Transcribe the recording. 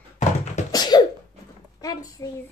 Ganz süß.